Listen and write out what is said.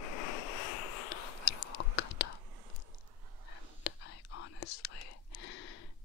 A little cut up, and I honestly